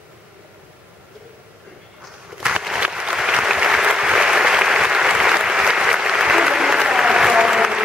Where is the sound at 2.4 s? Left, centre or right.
Centre.